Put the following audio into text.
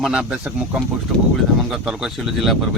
हवामान अभ्यासक, मुक्काम पोस्ट गुगळी, धामणगाव, तालुका सेलू, जिल्हा परभणी.